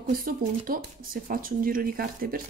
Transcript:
A questo punto, se faccio un giro di carte per